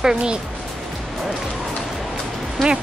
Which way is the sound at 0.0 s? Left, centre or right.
Centre.